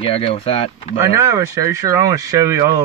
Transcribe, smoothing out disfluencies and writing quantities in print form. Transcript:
Yeah, I go with that. But, I know I have a Chevy shirt on with Chevy all